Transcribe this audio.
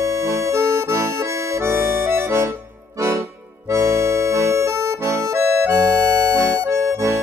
(no speech)